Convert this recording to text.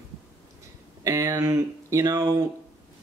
And, you know,